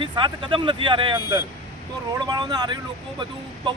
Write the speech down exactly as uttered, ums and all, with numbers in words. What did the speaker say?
સાત કદમ નથી આરે અંદર, તો રોડવાળાને આરે લોકો બધું બહુ.